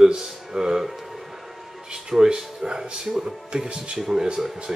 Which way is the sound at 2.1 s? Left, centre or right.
Centre.